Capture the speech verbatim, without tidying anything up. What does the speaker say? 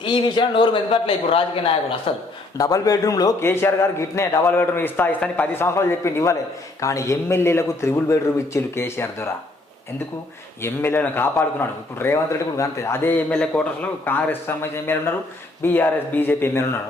ఈ విషయం నోరు మెదపట్లే ఇప్పుడు రాజకీయ నాయకులు అసలు. డబల్ బెడ్రూమ్లో కేసీఆర్ గారు గిట్నే డబల్ బెడ్రూమ్ ఇస్తా ఇస్తా అని పది సంవత్సరాలు చెప్పింది, ఇవ్వలే. కానీ ఎమ్మెల్యేలకు త్రిబుల్ బెడ్రూమ్ ఇచ్చిండు కేసీఆర్ ద్వారా. ఎందుకు? ఎమ్మెల్యేలను కాపాడుకున్నాడు. ఇప్పుడు రేవంత్ రెడ్డి కూడా అంతే. అదే ఎమ్మెల్యే క్వార్టర్స్లో కాంగ్రెస్ సంబంధించిన ఎమ్మెల్యే ఉన్నారు, BRS BJP MLA ఉన్నారు.